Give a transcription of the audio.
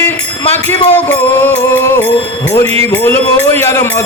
মাখিব গো, হরি বলবো আর।